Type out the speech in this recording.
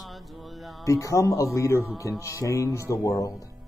Become a leader who can change the world.